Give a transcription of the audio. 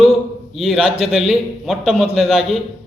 ಈ ರಾಜ್ಯದಲ್ಲಿ ಮೊಟ್ಟ ಮೊದಲನೇದಾಗಿ.